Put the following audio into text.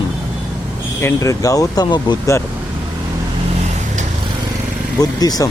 என்று கௌதம புத்தர் புத்திசம்.